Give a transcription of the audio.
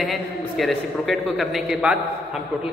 हैं। उसके रेसिप्रोकेट को करने के बाद हम टोटल।